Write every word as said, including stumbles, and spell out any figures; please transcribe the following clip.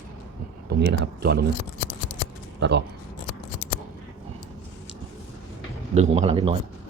ตรงนี้นะครับ จอนตรงนี้ ตัดออก ดึงหูมาข้างหลังเล็กน้อย